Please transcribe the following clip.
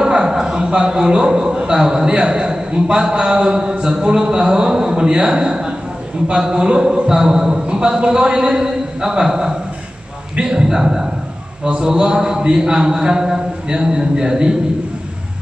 Berapa? 40 tahun. Lihat, 4 tahun, 10 tahun, kemudian 40 tahun. 40 tahun ini apa? Bi'tsah. Rasulullah diangkat ya menjadi.